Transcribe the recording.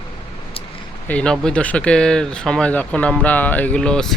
এই 90 দশকের সময় যখন আমরা এগুলো।